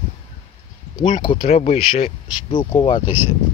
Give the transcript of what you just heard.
Кулько треба ще спілкуватися.